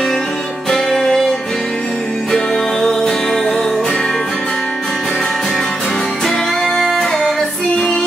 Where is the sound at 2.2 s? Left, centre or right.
Centre.